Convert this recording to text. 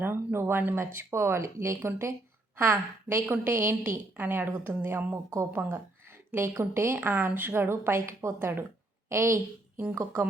నువ్వు వాడిని మర్చిపోవాలి, లేకుంటే. హా, లేకుంటే ఏంటి అని అడుగుతుంది అమ్ము కోపంగా. లేకుంటే ఆ అంశుగాడు పైకి పోతాడు. ఏయ్, ఇంకొక.